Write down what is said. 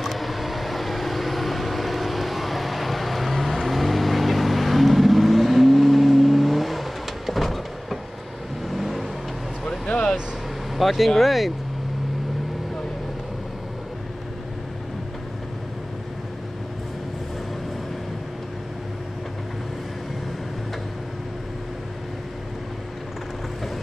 That's what it does. Fucking great.